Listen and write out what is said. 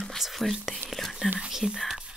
Más fuerte y luego naranjita.